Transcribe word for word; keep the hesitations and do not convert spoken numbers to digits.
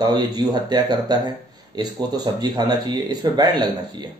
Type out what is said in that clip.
ये जीव हत्या करता है, इसको तो सब्जी खाना चाहिए, इस पे बैन लगना चाहिए।